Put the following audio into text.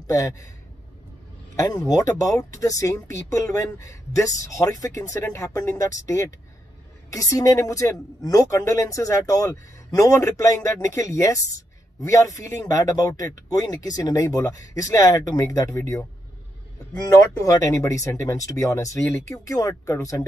पे हैं। And what about the same people when this horrific incident happened in that state? किसी ने मुझे no condolences at all, no one replying that Nikhil, yes, we are feeling bad about it. कोई नहीं, किसी ने नहीं बोला। इसलिए I had to make that video, not to hurt anybody's sentiments, to be honest, really. क्यों hurt करूँ?